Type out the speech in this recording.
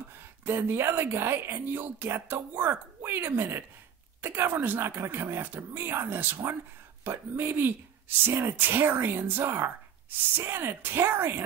than the other guy, and you'll get the work. Wait a minute. The governor's not going to come after me on this one, but maybe sanitarians are. Sanitarians?